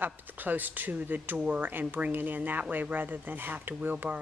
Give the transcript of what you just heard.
up close to the door and bring it in that way rather than have to wheelbarrow.